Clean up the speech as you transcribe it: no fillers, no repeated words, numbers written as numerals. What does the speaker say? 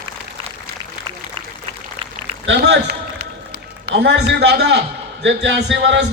તેમજ અમરસિંહ દાદા જે 83 વર્ષ.